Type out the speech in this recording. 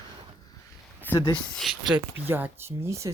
Це десь ще 5 місяців.